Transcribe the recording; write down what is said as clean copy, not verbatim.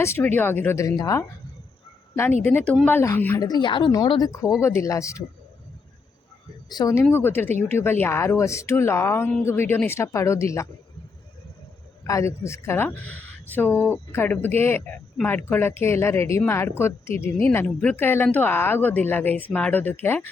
First video ಆಗಿರೋದ್ರಿಂದ ನಾನು ಇದನ್ನೇ ತುಂಬ ಲಾಂಗ್ ಮಾಡಿದ್ರೆ ಯಾರೂ ನೋಡೋದಕ್ಕೆ ಹೋಗೋದಿಲ್ಲ ಅಷ್ಟು. ಸೊ ನಿಮಗೂ ಗೊತ್ತಿರುತ್ತೆ, ಯೂಟ್ಯೂಬಲ್ಲಿ ಯಾರೂ ಅಷ್ಟು ಲಾಂಗ್ ವೀಡಿಯೋನ ಇಷ್ಟಪಡೋದಿಲ್ಲ. ಅದಕ್ಕೋಸ್ಕರ ಸೊ ಕಡುಬಿಗೆ ಮಾಡ್ಕೊಳ್ಳೋಕ್ಕೆ ಎಲ್ಲ ರೆಡಿ ಮಾಡ್ಕೋತಿದ್ದೀನಿ. ನಾನು ಒಬ್ಬಳ ಕೈಯಲ್ಲಂತೂ ಆಗೋದಿಲ್ಲ ಗೈಸ್ ಮಾಡೋದಕ್ಕೆ.